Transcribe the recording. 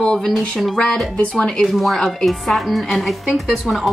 Venetian Red. This one is more of a satin, and I think this one